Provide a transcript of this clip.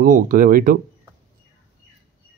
ಹೋಗ್ತದೆ ವೈಟು.